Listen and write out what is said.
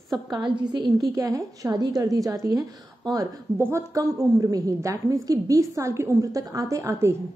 सपकाल जी से इनकी क्या है, शादी कर दी जाती है और बहुत कम उम्र में ही, that means कि 20 साल की उम्र तक आते आते ही।